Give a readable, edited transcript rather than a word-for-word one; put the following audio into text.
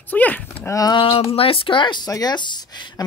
So yeah, nice cars, I guess.